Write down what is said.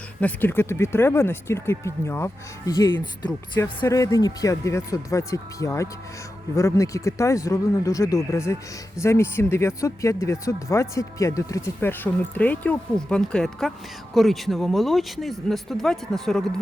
Наскільки тобі треба, настільки підняв. Є інструкція всередині 5925. Виробники Китай, зроблено дуже добре. Замість 7900, 5925 до 31.03. Пуф банкетка коричнево-молочний на 120 на 42.